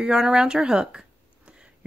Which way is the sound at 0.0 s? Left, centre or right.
Centre.